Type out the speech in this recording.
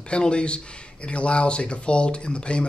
Penalties. It allows a default in the payment.